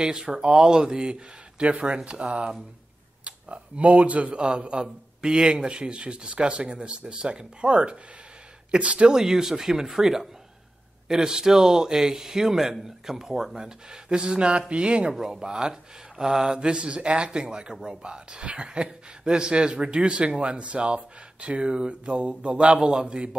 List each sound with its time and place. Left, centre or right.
0.0 s speech: centre
9.1 s a man's voice: centre